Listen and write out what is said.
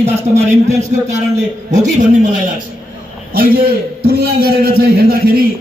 वास्तवमा रेमिटेन्सको कारणले हो कि भन्ने मलाई लाग्छ। अहिले तुलना गरेर चाहिँ हेर्दाखेरि।